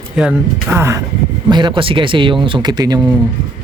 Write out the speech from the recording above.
Yan, mahirap kasi guys eh, yung sungkitin yung